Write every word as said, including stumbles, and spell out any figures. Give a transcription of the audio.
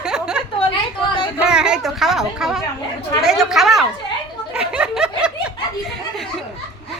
হ্যাঁ, এই তো খাওয়াও খাওয়াও, এই তো খাওয়াও।